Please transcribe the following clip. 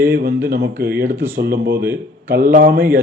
வந்து நமக்கு எடுத்து சொல்லும்போது கல்லாமை.